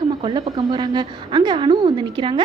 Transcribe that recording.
கொல்லை பக்கம் போகிறாங்க. அங்கே அணு வந்து நிற்கிறாங்க.